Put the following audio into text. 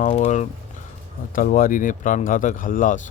तलवारीने प्राणघातक हल्ला.